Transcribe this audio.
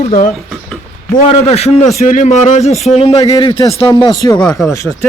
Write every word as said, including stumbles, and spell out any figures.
Burada. Bu arada şunu da söyleyeyim, aracın solunda geri vites lambası yok arkadaşlar.